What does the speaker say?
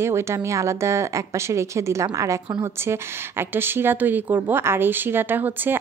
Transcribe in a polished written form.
ওইটা আমি আলাদা একপাশে রেখে দিলাম। আর এখন হচ্ছে একটা শিরা তৈরি করব। আর এই শিরাটা হচ্ছে